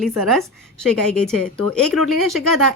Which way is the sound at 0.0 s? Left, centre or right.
Centre.